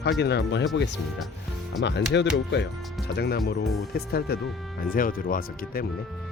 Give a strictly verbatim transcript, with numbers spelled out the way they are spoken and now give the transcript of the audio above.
확인을 한번 해보겠습니다. 아마 안 새어 들어올 거예요. 자작나무로 테스트할 때도 안 새어 들어왔었기 때문에.